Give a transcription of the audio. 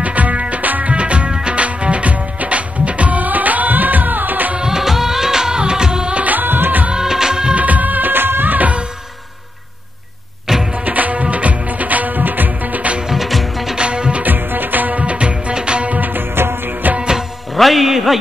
రై.